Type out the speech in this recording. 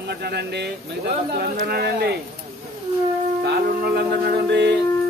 నడండి, మిగతా భక్తులందరూ నడండి, కాళ్ళు ఉన్న వాళ్ళందరూ నడండి.